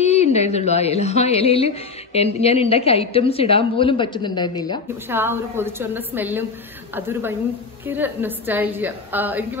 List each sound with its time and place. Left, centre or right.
0.0 s a woman's voice: centre
5.1 s a woman's voice: centre